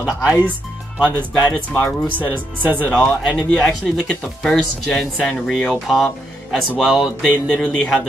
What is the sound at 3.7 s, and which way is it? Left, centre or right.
Speech, centre.